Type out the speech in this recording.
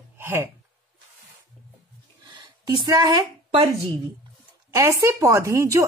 है। तीसरा है परजीवी। ऐसे पौधे जो